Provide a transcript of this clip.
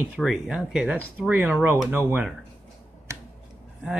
3. Okay, that's 3 in a row with no winner.